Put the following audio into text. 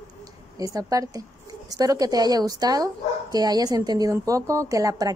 Esta parte. Espero que te haya gustado, que hayas entendido un poco, que la practiques.